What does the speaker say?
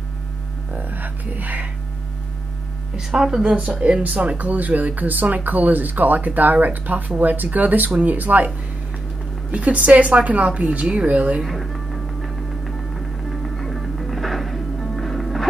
Okay. It's harder than in Sonic Colors really, because Sonic Colors, it's got like a direct path of where to go. This one, it's like, you could say it's like an RPG really.